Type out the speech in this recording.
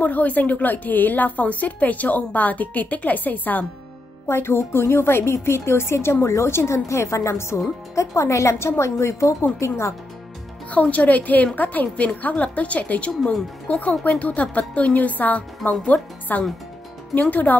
Một hồi giành được lợi thế, La Phong suýt về cho ông bà thì kỳ tích lại xảy ra. Quái thú cứ như vậy bị phi tiêu xiên cho một lỗ trên thân thể và nằm xuống. Kết quả này làm cho mọi người vô cùng kinh ngạc. Không chờ đợi thêm, các thành viên khác lập tức chạy tới chúc mừng, cũng không quên thu thập vật tư như da, móng vuốt, răng. Những thứ đó.